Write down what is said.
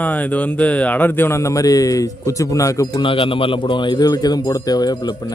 இது வந்து அடர் தீவனம் அந்த மாதிரி குச்சி புண்ணாக்கு புண்ணாக்கு அந்த மாதிரிலாம் போடுவாங்க. இதுகளுக்கு எதுவும் போட தேவையா இல்லை?